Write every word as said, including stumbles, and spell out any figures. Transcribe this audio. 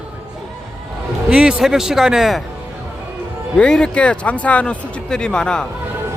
이 새벽 시간에 왜 이렇게 장사하는 술집들이 많아?